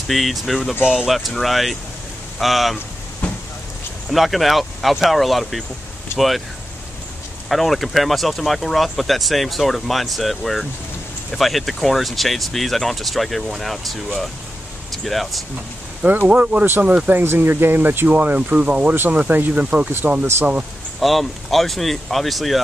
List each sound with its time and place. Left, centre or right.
0.1 s speech: centre
4.1 s speech: centre
7.4 s speech: centre
16.3 s speech: right
17.1 s speech: right
21.0 s speech: centre